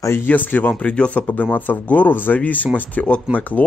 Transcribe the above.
А если вам придется подниматься в гору, в зависимости от наклона,